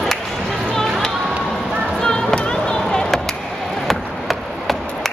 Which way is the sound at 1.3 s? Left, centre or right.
Right.